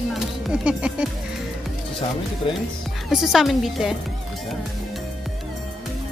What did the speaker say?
Zusammen getrennt? Zusammen bitte.